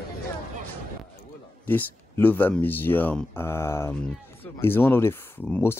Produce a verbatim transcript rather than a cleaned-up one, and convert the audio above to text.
This Louvre Museum um, is one of the most